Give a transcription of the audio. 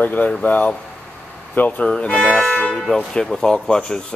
Regulator valve, filter, and the master rebuild kit with all clutches.